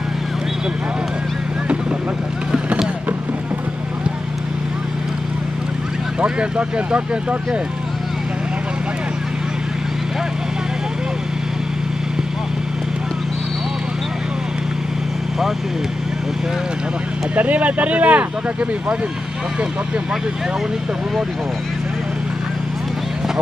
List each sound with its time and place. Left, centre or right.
6.2 s speech: right
17.4 s speech: right